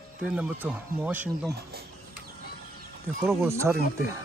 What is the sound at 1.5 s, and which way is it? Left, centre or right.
Speech, right.